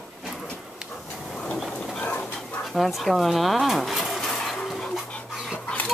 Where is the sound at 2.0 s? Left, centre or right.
Left.